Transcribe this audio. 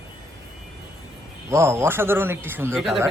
Wow, অসাধারণ একটি সুন্দর কালার।